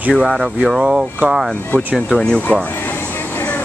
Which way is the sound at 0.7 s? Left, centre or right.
Centre.